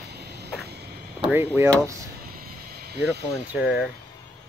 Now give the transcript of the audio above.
Great wheels, beautiful interior.